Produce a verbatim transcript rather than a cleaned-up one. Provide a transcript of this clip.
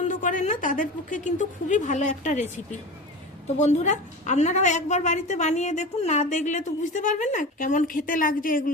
করেন না, তাদের পক্ষে কিন্তু খুবই ভালো একটা রেসিপি। তো বন্ধুরা, আপনারাও একবার বাড়িতে বানিয়ে দেখুন, না দেখলে তো বুঝতে পারবেন না কেমন খেতে লাগছে এগুলো।